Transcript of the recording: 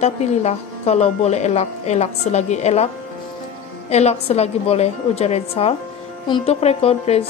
Pilihlah kalau boleh elak, elak selagi elak, elak selagi boleh, ujar Redza. Untuk rekod,